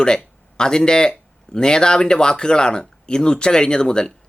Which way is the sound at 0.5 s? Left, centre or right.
Centre.